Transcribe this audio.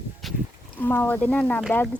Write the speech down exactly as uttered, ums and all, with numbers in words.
మా వదిన నా బ్యాగ్.